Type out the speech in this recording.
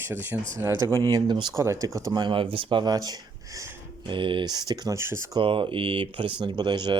Tysięcy, ale tego nie będę składać, tylko to mają wyspawać, styknąć wszystko i prysnąć bodajże.